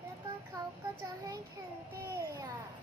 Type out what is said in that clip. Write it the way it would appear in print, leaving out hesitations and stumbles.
แล้วก็เขาก็จะให้ candy อ่ะ